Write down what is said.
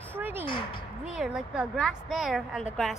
Pretty weird, like the grass there and the grass.